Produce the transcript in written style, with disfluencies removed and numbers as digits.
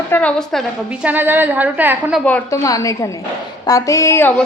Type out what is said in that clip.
অবস্থা দেখো, বিছানা যারা ঝাড়ুটা এখনো বর্তমান এখানে, তাতেই এই অবস্থা।